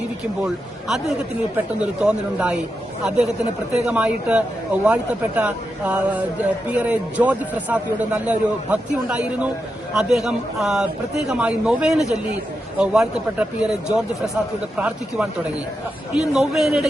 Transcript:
ജീവിക്കുമ്പോൾ അദ്ദേഹത്തിന് പെട്ടെന്നൊരു തോന്നലുണ്ടായി. അദ്ദേഹത്തിന് പ്രത്യേകമായിട്ട് വാഴ്ത്തപ്പെട്ട പിയറെ ജോർജ് ഫ്രസാത്തിയോട് നല്ലൊരു ഭക്തി ഉണ്ടായിരുന്നു. അദ്ദേഹം പ്രത്യേകമായി നൊവേന ചൊല്ലി വാഴ്ത്തപ്പെട്ട പിയറെ ജോർജ് ഫ്രസാത്തിയോട് പ്രാർത്ഥിക്കുവാൻ തുടങ്ങി. ഈ നൊവേനയുടെ